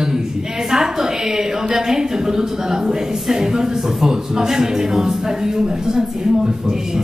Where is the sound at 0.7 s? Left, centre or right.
Centre.